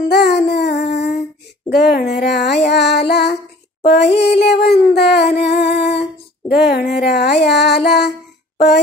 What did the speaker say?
वंदन, गणरायाला पहिले वंदन, गणरायाला.